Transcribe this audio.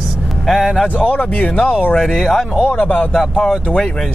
And as all of you know already, I'm all about that power to weight ratio.